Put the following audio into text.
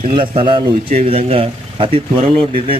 ఇళ్ల స్థలాలు ఇచ్చే విధంగా అతి త్వరలో నిర్ణయం.